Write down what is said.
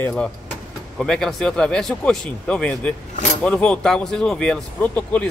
Ela, ó. Como é que ela se atravessa o coxinho, estão vendo, né? Quando voltar vocês vão ver elas protocolizadas.